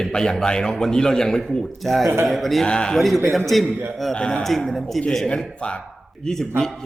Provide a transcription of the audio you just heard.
ลี่ยนไปอย่างไรเนาะวันนี้เรายังไม่พูด ใช่วันนี้ถือเป็นน้ำจิ้มเออเป็นน้ำจิ้มเป็นน้ำจิ้ม โอเค เฉย งั้นฝาก 20 วิ